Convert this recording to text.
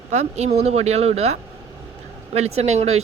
അപ്പം ഈ 3 പൊടികളും ഇടുക. വെളിച്ചെണ്ണയും കൂടെ.